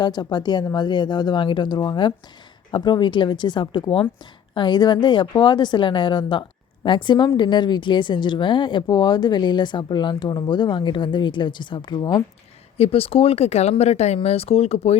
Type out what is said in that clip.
சப்பாத்தி அந்த மாதிரி ஏதாவது வாங்கிட்டு வந்துடுவாங்க. அப்புறம் வீட்டில் வச்சு சாப்பிட்டுக்குவோம். இது வந்து எப்போவாவது சில நேரம் தான். மேக்ஸிமம் டின்னர் வீட்டிலேயே செஞ்சுருவேன். எப்போவாவது வெளியில் சாப்பிட்லான்னு தோணும்போது வாங்கிட்டு வந்து வீட்டில் வச்சு சாப்பிட்ருவோம். இப்போ ஸ்கூலுக்கு கிளம்புற டைமு, ஸ்கூலுக்கு போய்.